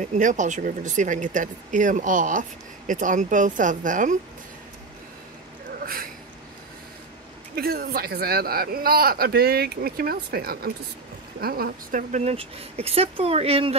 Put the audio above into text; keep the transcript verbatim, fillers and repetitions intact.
Nail polish remover to see if I can get that M off. It's on both of them. Because, like I said, I'm not a big Mickey Mouse fan. I'm just, I don't know, I've just never been interested. Except for in the